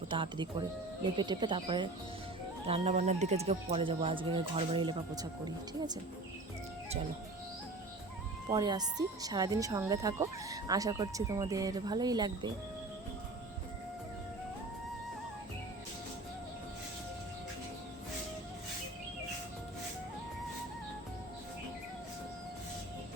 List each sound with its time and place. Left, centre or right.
0.1 s speech: centre
8.4 s speech: centre